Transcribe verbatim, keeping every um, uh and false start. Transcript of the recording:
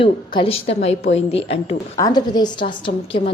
కలుషితమైపోయింది అంటూ ఆంధ్రప్రదేశ్ రాష్ట్ర ముఖ్యమంత్రి.